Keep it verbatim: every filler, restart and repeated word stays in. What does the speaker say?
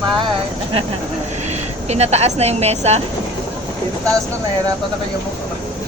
Bye. Pinataas na yung mesa. Pinataas ko, nahirapan ako yung mukha.